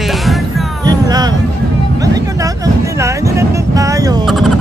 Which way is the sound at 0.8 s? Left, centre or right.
Centre.